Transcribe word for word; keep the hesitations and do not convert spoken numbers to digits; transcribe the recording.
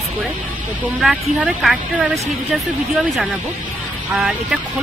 করে। তো তোমরা কিভাবে কাটতে পারবে সেই ডিটেলসের ভিডিও আমি জানাবো। আর এটা খোলা।